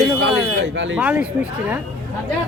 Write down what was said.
বালিশ মিষ্টি না?